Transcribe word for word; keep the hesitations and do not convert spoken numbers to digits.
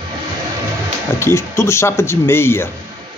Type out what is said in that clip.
Aqui tudo chapa de meia.